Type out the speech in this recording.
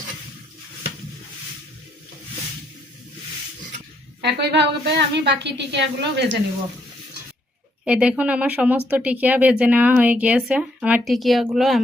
একইভাবে আমি বাকি টিকিয়াগুলো ভেজে নেব। এই দেখুন, আমার সমস্ত টিকিয়া ভেজে নেওয়া হয়ে গিয়েছে। আমার টিকিয়াগুলো।